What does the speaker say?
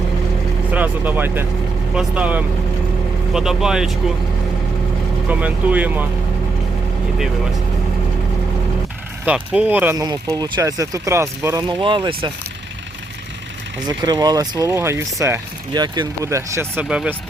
Зразу давайте поставимо вподобаєчку, коментуємо і дивимося. Так, по ораному виходить, тут раз боронувалися, закривалась волога і все. Як він буде ще себе вести.